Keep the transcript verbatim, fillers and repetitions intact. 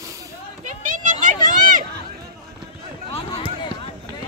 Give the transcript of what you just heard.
Fifteen number cover.